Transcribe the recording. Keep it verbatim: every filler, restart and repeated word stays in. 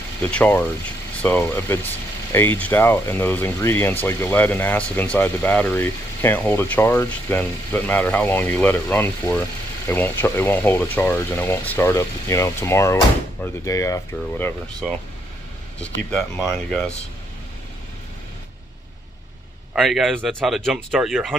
the charge. So if it's aged out and those ingredients like the lead and acid inside the battery can't hold a charge, then it doesn't matter how long you let it run for, it won't it won't hold a charge, and it won't start up, you know, tomorrow or, or the day after or whatever. So just keep that in mind, you guys. All right, guys, that's how to jumpstart your